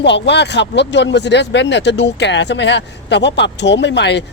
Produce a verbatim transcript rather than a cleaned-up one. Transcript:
บอกว่าขับรถยนต์ Mercedes-Benz เนี่ยจะดูแก่ใช่ไหมฮะ แต่พอปรับโฉมใหม่ๆ